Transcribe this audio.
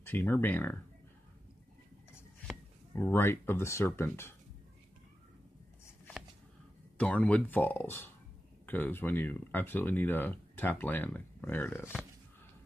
Temur Banner. Rite of the Serpent. Thornwood Falls. Because when you absolutely need a tap land, there it is.